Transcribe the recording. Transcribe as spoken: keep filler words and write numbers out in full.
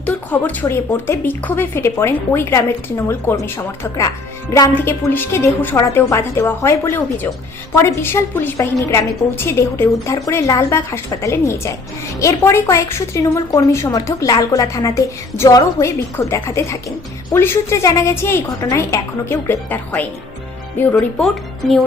মৃত্যুর খবর ছড়িয়ে পড়তে বিক্ষোভে ফেটে পড়েন ওই গ্রামের তৃণমূল কর্মী সমর্থকরা। গ্রাম থেকে পুলিশকে দেহ সরাতেও বাধা দেওয়া হয় বলে অভিযোগ। পরে বিশাল পুলিশ বাহিনী গ্রামে পৌঁছে দেহটি উদ্ধার করে লালবাগ হাসপাতালে নিয়ে যায়। এরপরে কয়েকশো তৃণমূল কর্মী সমর্থক লালগোলা থানাতে জড়ো হয়ে বিক্ষোভ দেখাতে থাকেন। পুলিশ সূত্রে জানা গেছে, এই ঘটনায় এখনও কেউ গ্রেপ্তার হয়নি। Bureau report, news.